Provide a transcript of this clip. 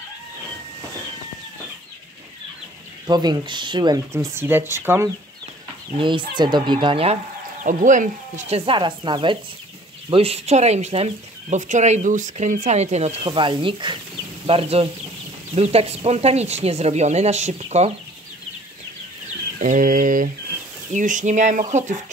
Powiększyłem tym sileczkom miejsce do biegania. Ogółem jeszcze zaraz nawet, bo już wczoraj myślałem, bo wczoraj był skręcany ten odchowalnik. Bardzo był tak spontanicznie zrobiony, na szybko. I już nie miałem ochoty.